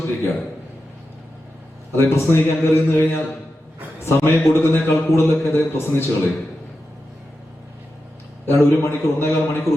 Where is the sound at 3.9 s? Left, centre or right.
Left.